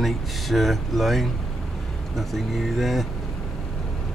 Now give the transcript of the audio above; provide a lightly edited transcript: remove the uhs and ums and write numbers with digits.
Each lane, nothing new there.